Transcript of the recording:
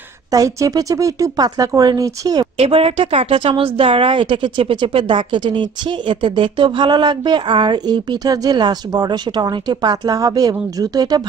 তাই চেপে চেপে একটু পাতলা করে নিচ্ছি। এবার একটা কাঁটা চামচ দ্বারা এটাকে চেপে চেপে দাগ কেটে নিচ্ছি, এতে দেখতেও ভালো লাগবে আর এই পিঠার যে লাস্ট বর্ডার সেটা অনেকটাই পাতলা হবে এবং দ্রুত এটা।